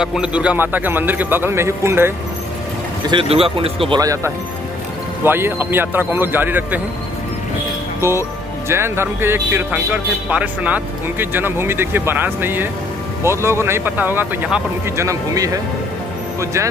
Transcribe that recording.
कुंड दुर्गा माता के मंदिर के बगल में ही कुंड है, इसलिए दुर्गा कुंड इसको बोला जाता है। तो आइए अपनी यात्रा को हम लोग जारी रखते हैं। तो जैन धर्म के एक तीर्थंकर थे पार्श्वनाथ, उनकी जन्मभूमि देखिए बनारस नहीं है, बहुत लोगों को नहीं पता होगा, तो यहाँ पर उनकी जन्मभूमि है। तो जैन